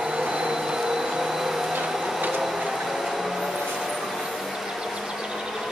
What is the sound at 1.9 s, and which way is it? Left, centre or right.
Printer, centre.